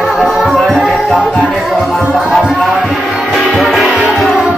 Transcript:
ប្រុសស្រីរៀបចំការនេះសូមបានសុខភាព។